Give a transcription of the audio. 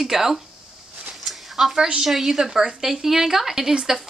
Go. I'll first show you the birthday thing I got. It is the